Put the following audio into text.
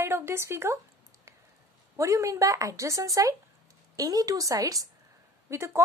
Of this figure. What do you mean by adjacent side? Any two sides with a